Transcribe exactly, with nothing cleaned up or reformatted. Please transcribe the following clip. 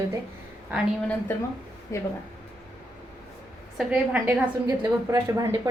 होते. आणि मग नंतर मग हे बघा, सगळे भांडे घासून घेतले, भरपूर असे भांडे.